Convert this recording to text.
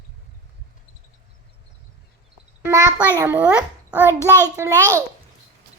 మా పొలము వడ్లు అవుతున్నాయి.